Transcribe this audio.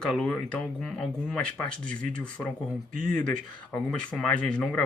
Calor, então algumas partes dos vídeos foram corrompidas, algumas filmagens não gravadas.